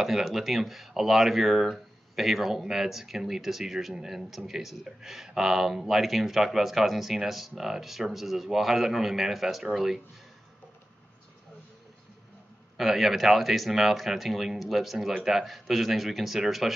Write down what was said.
Things like lithium. A lot of your behavioral meds can lead to seizures in some cases there. Lidocaine we've talked about is causing CNS disturbances as well. How does that normally manifest early? Yeah, metallic taste in the mouth, kind of tingling lips, things like that. Those are things we consider, especially.